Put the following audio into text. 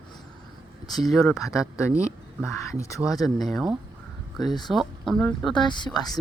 진료를 받았더니 많이 좋아졌네요. 그래서 오늘 또다시 왔습니다.